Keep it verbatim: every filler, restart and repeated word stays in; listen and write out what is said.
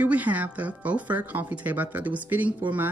Here we have the faux fur coffee table. I felt it was fitting for my